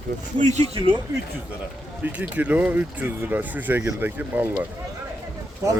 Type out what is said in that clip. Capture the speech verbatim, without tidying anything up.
Bu iki kilo üç yüz lira. iki kilo üç yüz lira şu şekildeki ballar. Bal.